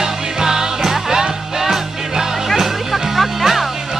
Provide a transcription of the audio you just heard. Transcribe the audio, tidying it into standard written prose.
That guy's really fucking rocking out.